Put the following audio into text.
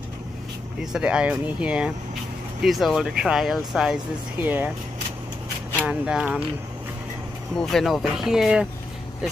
These are the Ioni here. These are all the trial sizes here. And moving over here, this